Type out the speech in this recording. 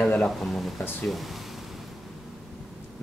De la comunicación.